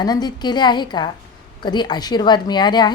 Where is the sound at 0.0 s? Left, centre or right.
Centre.